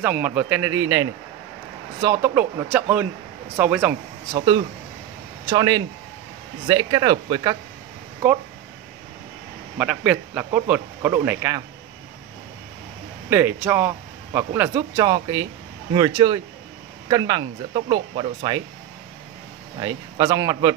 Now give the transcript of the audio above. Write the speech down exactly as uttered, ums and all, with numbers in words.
Dòng mặt vợt Teneri này, này do tốc độ nó chậm hơn so với dòng sáu tư cho nên dễ kết hợp với các cốt, mà đặc biệt là cốt vợt có độ nảy cao, để cho và cũng là giúp cho cái người chơi cân bằng giữa tốc độ và độ xoáy. Đấy. Và dòng mặt vợt.